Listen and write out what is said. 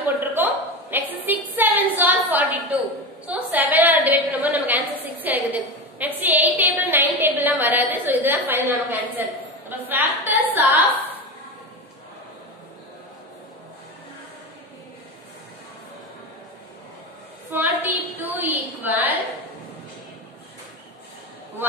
போட்டிருக்கோம். Next 6 sevens are 42. So 7 all divide பண்ணும்போது நமக்கு ஆன்சர் 6 கிடைக்குது. நெக்ஸ்ட் 8 டேபிள் 9 டேபிள்லாம் வராது. ஸோ இதுதான் ஃபைனல் நமக்கு ஆன்சர். அப்ப factors of 42 equal.